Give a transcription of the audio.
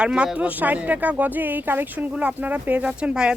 আর মাত্র 60 টাকা গজে এই কালেকশনগুলো আপনারা পেয়ে যাচ্ছেন ভাইয়া।